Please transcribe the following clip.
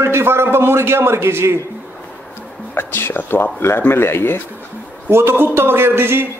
Poultry farm पर मुर्गियां मर गई जी। अच्छा, तो आप लैब में ले आइए। वो तो कुत्ता वगैरह दी जी।